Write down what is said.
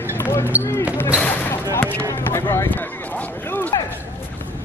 Hey, bro,